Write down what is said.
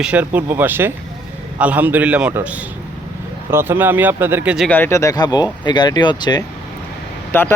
পূর্ব পাশে আলহামদুলিল্লাহ মোটরস। প্রথমে আমি আপনাদেরকে যে গাড়িটা দেখাবো, এই গাড়িটি হচ্ছে টাটা।